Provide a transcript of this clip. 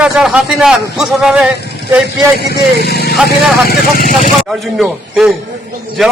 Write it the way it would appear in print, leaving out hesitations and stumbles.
হাসিনার দোসররা এই পিআইসি দিয়ে হাসিনার হাতকে শক্তিশালী করার জন্য। জেলা।